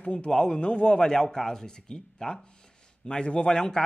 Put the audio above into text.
Pontual, eu não vou avaliar o caso esse aqui, tá? Mas eu vou avaliar um caso.